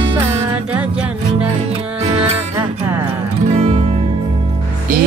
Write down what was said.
Asal ada jandanya. Haha.